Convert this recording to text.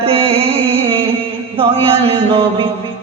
Dayal Nabi.